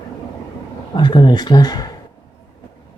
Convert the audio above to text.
Arkadaşlar.